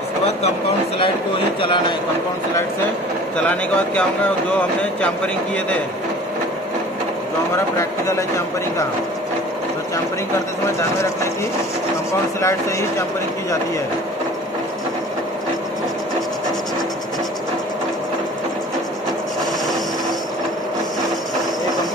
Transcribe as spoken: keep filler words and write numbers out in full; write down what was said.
इसके बाद compound slide को ही चलाना है। कंपाउंड स्लाइड से चलाने के बाद क्या होगा, जो हमने चैम्फरिंग किए थे, जो हमारा प्रैक्टिकल है चैम्फरिंग का, तो चैम्फरिंग करते समय ध्यान में रखना है कि कंपाउंड स्लाइड से ही चैम्फरिंग की जाती है।